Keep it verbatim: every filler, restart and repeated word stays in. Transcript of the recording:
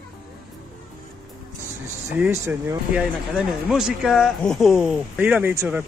Sí, sí, señor. Aquí hay una academia de música. Oh, Mira, amigo.